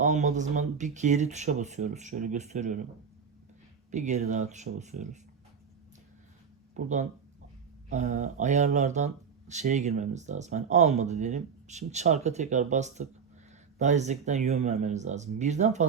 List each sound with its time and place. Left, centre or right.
0.0 s speech: right
3.9 s speech: right
6.7 s speech: right